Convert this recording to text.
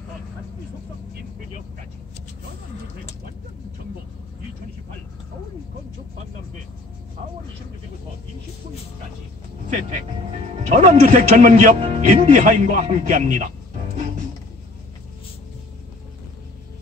단기 속성 인테리어까지 전원주택 완전 정복 2018 서울 건축박람회 4월 26일부터 29일까지 세택 전원주택 전문기업 인디하임과 함께합니다.